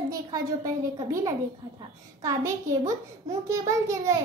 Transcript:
देखा जो पहले कभी न देखा था। काबे के बुत मुंह के बल गिर गए।